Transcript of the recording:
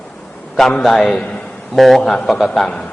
กรรมใดโมหะปะกตัง